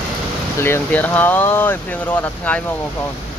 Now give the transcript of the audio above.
ភ្លៀងទៀតហើយ ភ្លៀងរាល់តែថ្ងៃមកបងប្អូន។